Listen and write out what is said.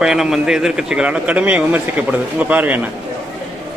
பயணம் வந்து எதிர்க்கட்சிகளால் கடுமையாக விமர்சிக்கப்படுது. உங்கள் பார்வை என்ன?